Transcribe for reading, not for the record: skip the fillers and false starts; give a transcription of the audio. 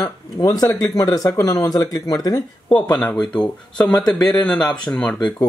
ಒಂದ್ಸಲ ಕ್ಲಿಕ್ ಮಾಡಿದ್ರೆ ಸಾಕು. ನಾನು ಒಂದ್ಸಲ ಕ್ಲಿಕ್ ಮಾಡ್ತೀನಿ, ಓಪನ್ ಆಗೋಯ್ತು. ಸೊ ಮತ್ತೆ ಬೇರೆ ಏನಾದ್ರು ಆಪ್ಷನ್ ಮಾಡಬೇಕು.